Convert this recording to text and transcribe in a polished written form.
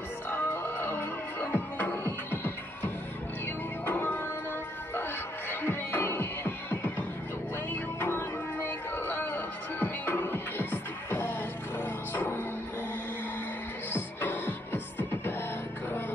All over me. You wanna fuck me the way you wanna make love to me. It's the bad girls romance. It's the bad girls.